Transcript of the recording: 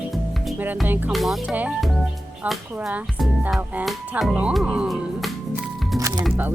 Meron tayong kamote, okra, sitaw, and talong. Ayan, pauwi.